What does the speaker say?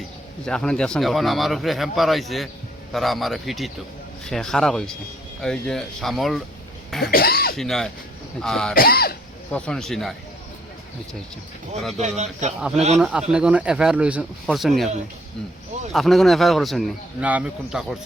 যে আপনি দেখছেন ঘটনা? এখন আমার উপরে হ্যাম্পার আইছে, তারা আমার ফিটিত। সে খারাপ হয়েছে। এই যে শ্যামল সিনায় আর পছন সিনায়। আচ্ছা আচ্ছা। তারা দুজনে। তো আপনি কোনো এফআইআর লইছেন, করছেন নি আপনি? হুম। আপনি কোনো এফআইআর করছেন নি? না, আমি কোনটা করছি।